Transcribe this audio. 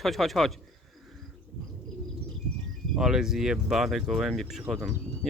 Chodź, chodź, chodź. Ale zjebane gołębie przychodzą. Nie.